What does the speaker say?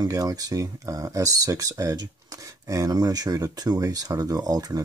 Galaxy S6 Edge, and I'm going to show you the two ways how to do alternate.